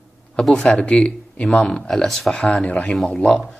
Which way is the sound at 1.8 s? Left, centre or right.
Centre.